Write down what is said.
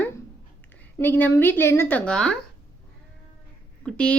இன்னைக்கு நம்ம வீட்டில் என்ன தங்கம் குட்டி?